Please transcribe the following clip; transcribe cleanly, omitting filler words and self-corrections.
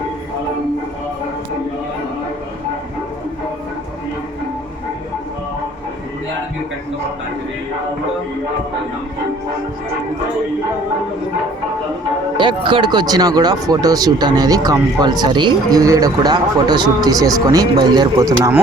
ఎక్కడికి వచ్చినా కూడా ఫోటో షూట్ అనేది కంపల్సరీ. ఈడ కూడా ఫోటో షూట్ తీసేసుకొని బయలుదేరిపోతున్నాము.